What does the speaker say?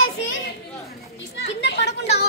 కింద పడకుండా.